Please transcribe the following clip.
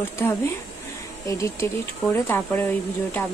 করতে হবে, এডিট টেডিট করে তারপরে ওই ভিডিওটা।